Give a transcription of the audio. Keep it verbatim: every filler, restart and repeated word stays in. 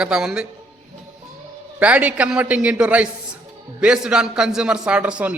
ఉంది. Paddy converting into rice based on consumers orders only.